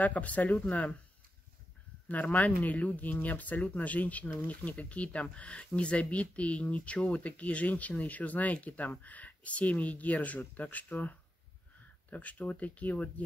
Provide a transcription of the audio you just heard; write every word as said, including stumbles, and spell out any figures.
Так абсолютно нормальные люди, не абсолютно женщины, у них никакие там не забитые, ничего. Вот такие женщины еще, знаете, там семьи держат. Так что, так что вот такие вот дела.